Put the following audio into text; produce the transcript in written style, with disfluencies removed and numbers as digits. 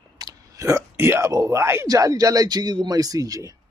Yabo, hayi njalo njalo ayijiki kuma isinje.